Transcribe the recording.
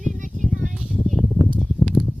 Начинающий.